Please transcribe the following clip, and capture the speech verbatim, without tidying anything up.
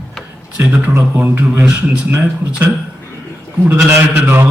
ചെയ്തിട്ടുള്ള കോൺട്രിബ്യൂഷൻസിനെ കുറിച്ച് കൂടുതലായിട്ട് ലോകം.